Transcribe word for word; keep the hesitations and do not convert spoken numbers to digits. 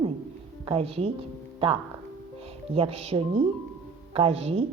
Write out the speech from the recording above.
Кажіть так. Якщо ні, кажіть.